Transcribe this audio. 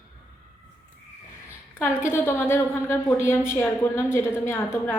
কালকে তো তোমাদের ওখানকার পোডিয়াম শেয়ার করলাম, যেটা তোমরা।